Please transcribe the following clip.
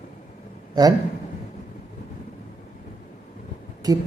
And keep.